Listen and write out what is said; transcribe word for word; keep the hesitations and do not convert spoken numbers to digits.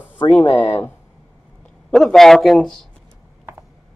Freeman for the Falcons.